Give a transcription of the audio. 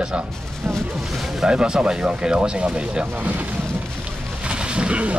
啥？来，把3万希望给了，我先讲袂掉。